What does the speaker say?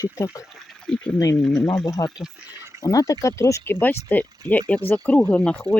Так, і тут неї нема багато. Вона така трошки, бачите, як закруглена хвоя.